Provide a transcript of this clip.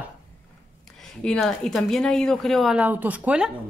Y nada, y también ha ido, creo, a la autoescuela.